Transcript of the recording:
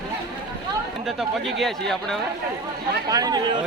અંદર તો પગી ગયા છીએ આપણે હવે.